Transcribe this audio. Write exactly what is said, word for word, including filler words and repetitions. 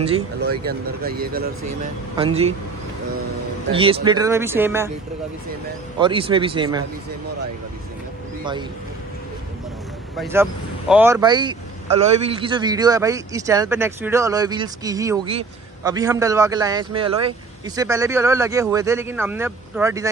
जी। Alloy के अंदर का ये कलर सेम है। हाँ जी, ये स्प्लिटर में भी सेम है, स्प्लिटर का भी सेम है और इसमें भी सेम है, भी सेम और आएगा भी सेम है पूरी भाई। बना हुआ है भाई साहब। और भाई अलॉय व्हील की जो वीडियो है भाई, इस चैनल पे next video alloy wheels की ही होगी। अभी हम डलवा के लाए हैं इसमें अलॉय, इससे पहले भी अलॉय लगे हुए थे लेकिन हमने अब थोड़ा डिज़ाइन।